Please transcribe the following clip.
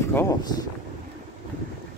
Of course.